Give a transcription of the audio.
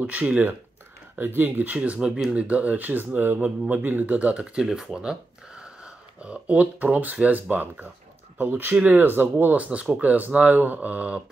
Получили деньги через мобильный додаток телефона от Промсвязьбанка. Получили за голос, насколько я знаю,